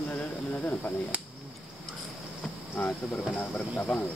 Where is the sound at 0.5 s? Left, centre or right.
Left.